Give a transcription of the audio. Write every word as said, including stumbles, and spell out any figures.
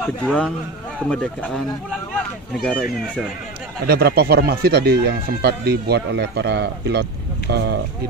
Pejuang kemerdekaan negara Indonesia. Ada berapa formasi tadi yang sempat dibuat oleh para pilot uh,